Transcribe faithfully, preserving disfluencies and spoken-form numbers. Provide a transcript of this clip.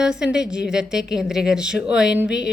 യേശുദാസിന്റെ ജീവിതത്തെ കേന്ദ്രീകരിച്ച് O N V.